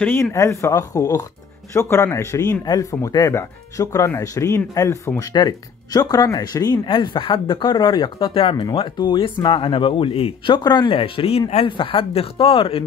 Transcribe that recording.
20,000 أخ وأخت، شكرا 20,000 متابع، شكرا 20,000 مشترك، شكرا 20,000 حد قرر يقتطع من وقته ويسمع أنا بقول إيه، شكرا ل20,000 حد اختار.